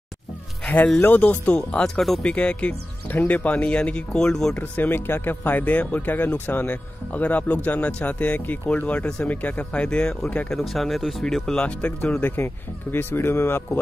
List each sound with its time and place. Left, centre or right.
1.0 s speech: left
1.6 s speech: centre
4.6 s speech: left; by 11.7 s centre
12.2 s speech: left